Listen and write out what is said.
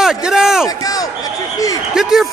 Get out. Back out. Back to your feet. Get to your